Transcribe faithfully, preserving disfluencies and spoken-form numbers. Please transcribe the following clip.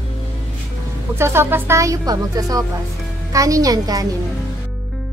Magsosopas tayo pa, magsosopas. Kanin yan, kanin.